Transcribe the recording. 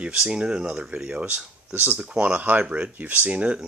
You've seen it in other videos. This is the Quanta Hybrid. You've seen it in